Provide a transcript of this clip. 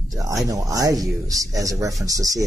I know I use as a reference to see.